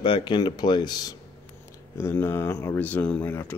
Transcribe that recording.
Back into place, and then I'll resume right after.